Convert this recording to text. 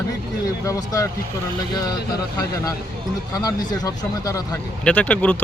Traffic ব্যবস্থা ঠিক করার লেগে তারা থাকে না, কিন্তু থানার নিচে সবসময় তারা থাকে। এটা তো একটা গুরুত্ব।